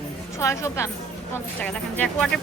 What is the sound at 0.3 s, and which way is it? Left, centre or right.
A woman's voice, centre.